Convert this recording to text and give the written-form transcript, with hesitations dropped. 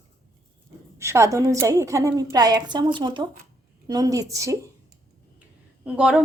স্বাদ অনুযায়ী এখানে আমি প্রায় 1 চামচ মতো নুন দিচ্ছি। গরম।